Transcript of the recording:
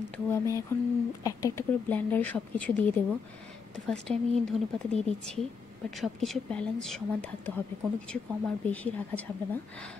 তো আমি এখন একটা একটা করে ব্লেন্ডারে সব কিছু দিয়ে দেবো। তো ফার্স্টে আমি ধনেপাতা দিয়ে দিচ্ছি, বাট সব কিছুর ব্যালেন্স সমান থাকতে হবে, কোনো কিছু কম আর বেশি রাখা যাবে না।